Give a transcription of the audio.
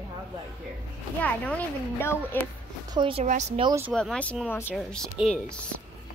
Have that here. Yeah, I don't even know if Toys R Us knows what My Singing Monsters is.